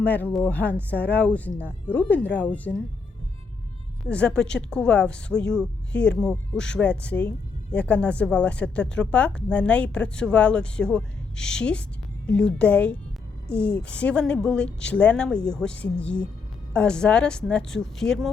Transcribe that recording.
Померлого Ганса Раузена Рубен Раузен започаткував свою фірму у Швеції, яка називалася Тетрапак. На неї працювало всього 6 людей, і всі вони були членами його сім'ї. А зараз на цю фірму